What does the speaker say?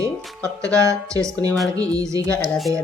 కొత్తగా చేసుకునే వాళ్ళకి ఈజీగా ఎలా తయారు.